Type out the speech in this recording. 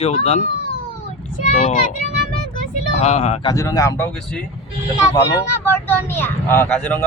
উদ্যান। তো হ্যাঁ, কাজিরঙা আমরাও গেছি, এটা খুব ভালো। কাজিরঙা।